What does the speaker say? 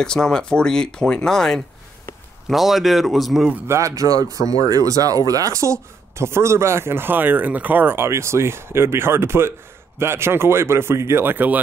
Now I'm at 48.9, and all I did was move that jug from where it was at over the axle to further back and higher in the car. Obviously, it would be hard to put that chunk away, but if we could get like a